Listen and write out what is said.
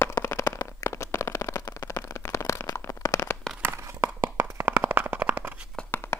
(no speech)